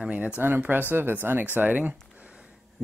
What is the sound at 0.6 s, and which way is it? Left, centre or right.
Speech, right.